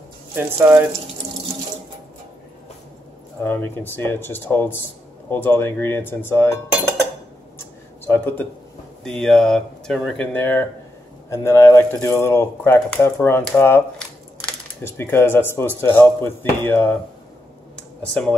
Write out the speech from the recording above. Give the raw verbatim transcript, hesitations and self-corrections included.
Inside, um, you can see it just holds holds all the ingredients inside. So I put the, the uh, turmeric in there, and then I like to do a little crack of pepper on top, just because that's supposed to help with the uh, assimilation.